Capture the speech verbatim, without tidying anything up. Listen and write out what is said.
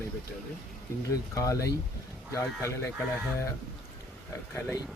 நடைபெற்றது. இன்று காலை யாழ் பல்கலைக்கழக கலை.